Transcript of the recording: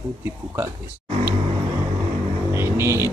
Dibuka guys. Nah, ini.